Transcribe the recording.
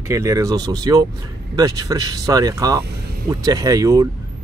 كاين les réseaux sociaux باش تفرش السرقة والتحايل.